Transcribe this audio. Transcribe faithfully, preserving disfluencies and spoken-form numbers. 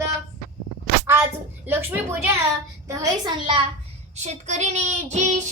आज लक्ष्मीपूजन तर हय सणला शेतकरीनी जी.